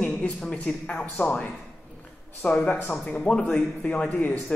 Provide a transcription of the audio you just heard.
Is permitted outside. So that's something, and one of the ideas